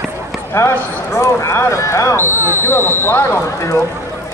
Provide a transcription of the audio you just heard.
Pass is thrown out of bounds. We do have a flag on the field.